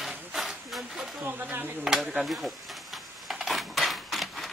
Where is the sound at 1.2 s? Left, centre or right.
Right.